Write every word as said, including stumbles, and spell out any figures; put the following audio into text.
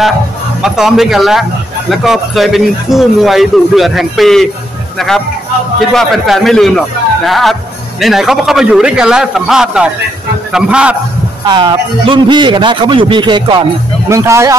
มาซ้อมด้วยกันแล้ว แล้วก็เคยเป็นคู่มวยดุเดือดแห่งปีนะครับ คิดว่าแฟนๆไม่ลืมหรอกนะไหนๆเขาเข้ามาอยู่ด้วยกันแล้วสัมภาษณ์หน่อย สัมภาษณ์ รุ่นพี่กันนะเขามาอยู่ พี เค ก่อนเมืองไทย